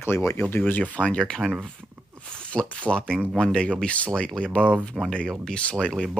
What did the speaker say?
What you'll do is you'll find you're kind of flip-flopping. One day you'll be slightly above, one day you'll be slightly